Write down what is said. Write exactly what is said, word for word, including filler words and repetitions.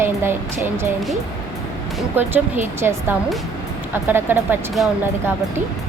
అయింది, చేంజ్ అయింది. ఇంకొంచెం హీట్ చేస్తాము, అక్కడక్కడ పచ్చిగా ఉన్నది కాబట్టి.